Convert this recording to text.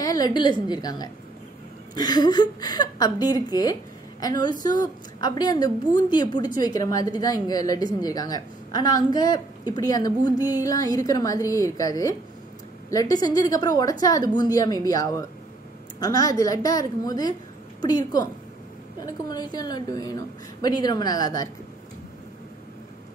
லட்டுல செஞ்சுருக்காங்க, அப்படி இருக்கு. அண்ட் ஆல்சோ அப்படியே அந்த பூந்தியை பிடிச்சி வைக்கிற மாதிரி தான் இங்கே லட்டு செஞ்சுருக்காங்க. ஆனால் அங்கே இப்படி அந்த பூந்தியெல்லாம் இருக்கிற மாதிரியே இருக்காது. லட்டு செஞ்சதுக்கப்புறம் உடச்சா அது பூந்தியாக மேபி ஆகும். ஆனால் அது லட்டாக இருக்கும்போது இப்படி இருக்கும். எனக்கு மலேசியன் லட்டு வேணும். பட் இது ரொம்ப நல்லா தான் இருக்குது.